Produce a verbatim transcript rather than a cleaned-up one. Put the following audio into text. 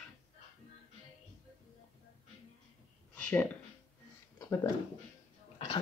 Shit. Vänta.